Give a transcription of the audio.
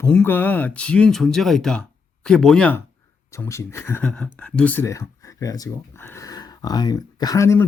뭔가 지은 존재가 있다. 그게 뭐냐? 정신. 누스래요. 그래가지고 그러니까 하나님을.